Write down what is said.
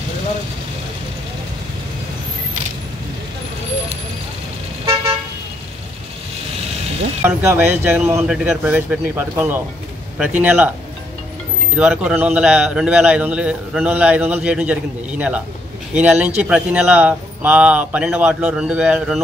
కనుక వైఎస్ జగన్మోహన్ రెడ్డి గారు ప్రవేశపెట్టిన ఈ పథకంలో ప్రతి నెల ఇదివరకు 2500 చేయడం జరిగింది. ఈ నెల నుంచి ప్రతి నెల మా 12 వార్డులో 200.